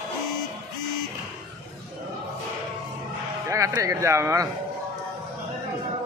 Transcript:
Ya, ka trép keureuja memang.